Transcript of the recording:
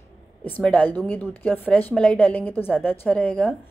इसमें डाल दूँगी दूध की, और फ्रेश मलाई डालेंगे तो ज़्यादा अच्छा रहेगा।